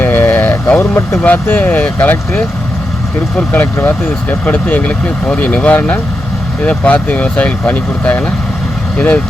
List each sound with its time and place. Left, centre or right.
0.0 s a sound: left
0.8 s speech: left
1.5 s speech: left
3.3 s speech: left